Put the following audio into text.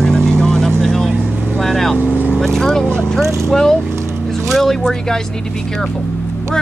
We're going to be going up the hill flat out. But turn 12 is really where you guys need to be careful. We're